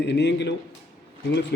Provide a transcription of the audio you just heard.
ഇനിയെങ്കിലും നിങ്ങൾ.